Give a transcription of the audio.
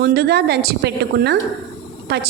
ముందుగా దంచి పెట్టుకున్న పచ్చి